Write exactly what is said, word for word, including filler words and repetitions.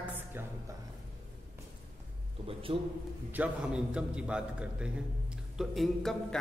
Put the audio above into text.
Tax क्या होता है? तो बच्चों, जब हम इनकम की बात करते हैं तो इनकम।